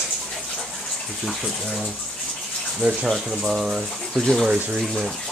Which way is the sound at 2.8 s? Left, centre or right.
Centre.